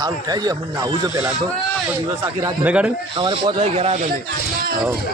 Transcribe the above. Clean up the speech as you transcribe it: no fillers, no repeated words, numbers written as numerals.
હાલ ઉઠાય છે, અમને નાવું છે પહેલાં તો. આખો દિવસ, આખી રાત. નહીં કાઢે? સવારે 5 વાગે ઘેર આવ્યા તમે. હવ.